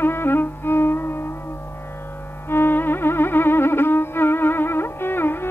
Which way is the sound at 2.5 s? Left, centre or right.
Left.